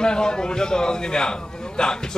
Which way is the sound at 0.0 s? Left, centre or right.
Left.